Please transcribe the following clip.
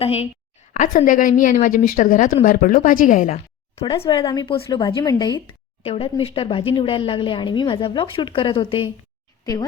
आहे. आज संध्याकाळी मी आणि माझे मिस्टर घरातून बाहेर पडलो भाजी घ्यायला. थोड्याच वेळात आम्ही पोचलो भाजी मंडईत. तेवढ्यात मिस्टर भाजी निवडायला लागले आणि मी माझा ब्लॉग शूट करत होते. तेव्हा.